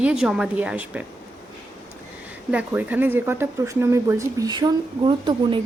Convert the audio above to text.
গিয়ে জমা দিয়ে আসবে। দেখো, এখানে যে কটা প্রশ্ন আমি বলছি ভীষণ গুরুত্বপূর্ণ।